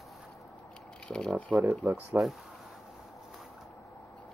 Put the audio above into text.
So that's what it looks like.